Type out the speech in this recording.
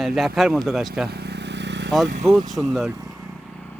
দেখার মতো গাছটা, অদ্ভুত সুন্দর।